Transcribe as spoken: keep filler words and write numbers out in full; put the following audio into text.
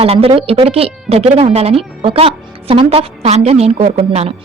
వాళ్ళందరూ ఇప్పటికీ దగ్గరగా ఉండాలని ఒక సమంత ఫ్యాన్ గా నేను కోరుకుంటున్నాను.